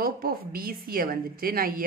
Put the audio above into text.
Slope of பிசியை வந்துட்டு நான்.